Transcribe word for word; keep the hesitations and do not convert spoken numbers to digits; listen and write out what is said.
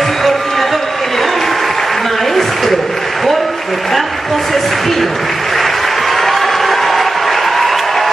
Coordinador General, Maestro Jorge Campos Espino.